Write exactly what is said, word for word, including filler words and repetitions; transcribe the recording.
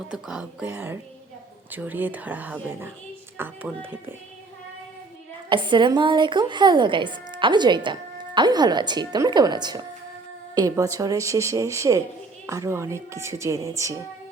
মতো কাউকে আর জড়িয়ে ধরা হবে না আপন ভেবে। আসসালামু আলাইকুম, হ্যালো গাইস, আমি জয়িতা। আমি ভালো আছি, তোমরা কেমন আছো? এ বছরের শেষে এসে আরও অনেক কিছু জেনেছি।